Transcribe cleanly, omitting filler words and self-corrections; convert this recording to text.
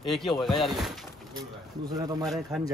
एक ही होएगा यार ये। दूसरे तो हमारे खान।